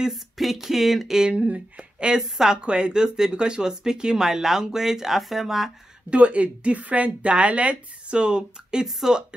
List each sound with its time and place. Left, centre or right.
0.1 s speech: centre
1.4 s speech: right
2.1 s speech: centre
6.0 s a woman's voice: right